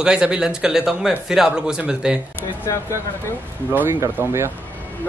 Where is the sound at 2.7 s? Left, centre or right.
Left.